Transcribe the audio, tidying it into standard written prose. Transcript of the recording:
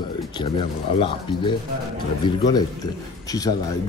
Chiamiamola lapide, tra virgolette, ci sarà il